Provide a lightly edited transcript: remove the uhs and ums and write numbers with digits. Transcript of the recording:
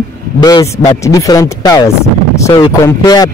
base but different powers. So we compare.